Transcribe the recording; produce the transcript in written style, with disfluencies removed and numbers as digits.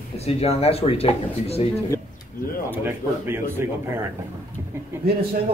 See, John, that's where you take your PC to. Yeah. I'm an expert at being a single parent. Being a single